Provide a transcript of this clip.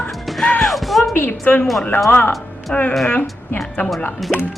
เพราะว่าบีบจนหมดแล้วอ่ะ เออ เนี่ยจะหมดละจริงๆ